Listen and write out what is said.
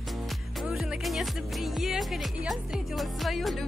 Мы уже наконец-то приехали, и я встретила свою